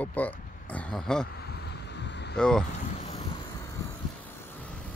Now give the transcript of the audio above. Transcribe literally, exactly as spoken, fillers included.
Opa, aha, evo.